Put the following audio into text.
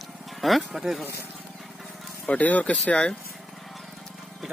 हाँ? पटेश्वर। पटेश्वर किससे आए?